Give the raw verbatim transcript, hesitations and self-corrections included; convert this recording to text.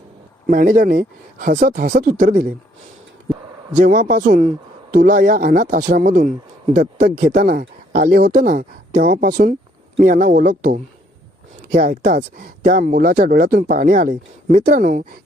मॅनेजरने हसत हसत उत्तर दिले, जेव्हापासून तुला या अनाथ आश्रमामधून दत्तक घेताना आले होते ना, तेव्हापासून मी यांना ओळखतो. हे ऐकताच त्या मुलाच्या डोळ्यातून पाणी आले. मित्रांनो.